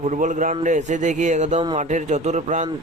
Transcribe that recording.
Football গ্রাউন্ডে এসে দেখি একদম মাঠের চতুর্প্রান্ত।